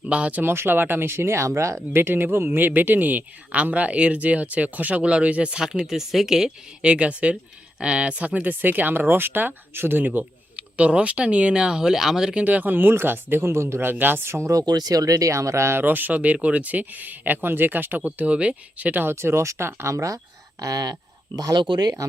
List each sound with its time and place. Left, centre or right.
0.1 s speech: right
0.4 s speech: right
2.0 s speech: right; by 6.5 s centre
6.8 s speech: centre; by 13.8 s right
13.8 s speech: right
14.5 s speech: right
15.8 s speech: right
18.9 s speech: right
19.1 s speech: right
20.6 s speech: right